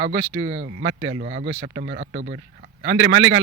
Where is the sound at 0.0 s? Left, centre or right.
Right.